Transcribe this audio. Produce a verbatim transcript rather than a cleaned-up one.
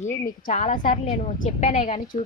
మీకు చాలాసార్లు నేను చెప్పానే కానీ చూ.